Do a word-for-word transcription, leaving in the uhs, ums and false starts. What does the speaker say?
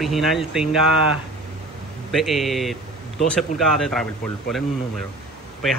Original tenga eh, doce pulgadas de travel, por poner un número. Pues.